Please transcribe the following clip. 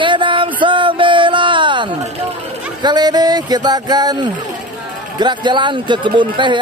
69. Kali ini kita akan gerak jalan ke kebun teh ya.